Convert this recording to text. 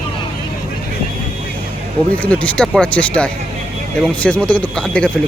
অভিজিৎ কিন্তু ডিস্টার্ব করার চেষ্টায় এবং শেষ মতো কিন্তু কার্ড দেখে ফেললো।